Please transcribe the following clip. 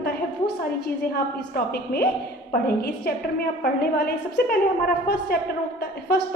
है, वो सारी चीज़ें आप इस टॉपिक में पढ़ेंगे। इस चैप्टर में आप पढ़ने वाले हैं। सबसे पहले हमारा फर्स्ट चैप्टर होता है, फर्स्ट।